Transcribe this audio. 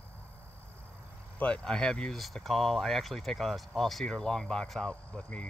But I have used the call. I actually take a all-cedar long box out with me.